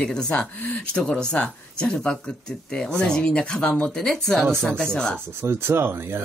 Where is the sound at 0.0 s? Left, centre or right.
Centre.